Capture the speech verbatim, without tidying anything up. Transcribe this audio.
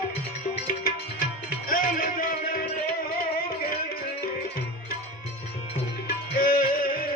એમ જોગે કે છે. એ.